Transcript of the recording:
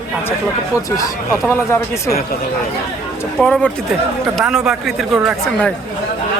আচ্ছা, 1,25,000। কথা বলা যাবে কিছু? হ্যাঁ, কথা বলা যাবে। আচ্ছা, পরবর্তীতে একটা দানব আকৃতির গরু রাখছেন ভাই।